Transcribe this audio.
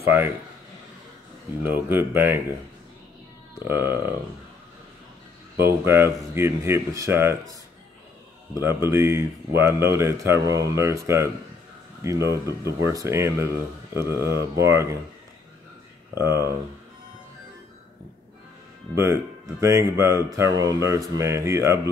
Fight, you know, good banger. Both guys was getting hit with shots, but I believe, well, I know that Tyrone Nurse got, you know, the worst end of the bargain. But the thing about Tyrone Nurse, man, I